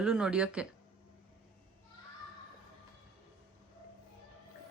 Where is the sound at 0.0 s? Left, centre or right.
Centre.